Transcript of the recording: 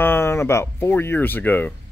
About 4 years ago.